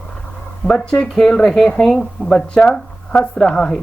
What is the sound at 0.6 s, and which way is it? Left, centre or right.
Speech, centre.